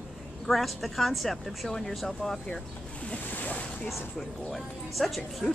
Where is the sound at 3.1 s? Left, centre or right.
Left.